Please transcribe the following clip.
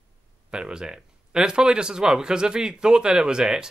But it was at. And it's probably just as well, because if he thought that it was at,